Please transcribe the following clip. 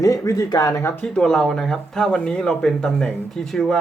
นี้วิธีการนะครับที่ตัวเรานะครับ ถ้าวันนี้เราเป็นตำแหน่งที่ชื่อว่า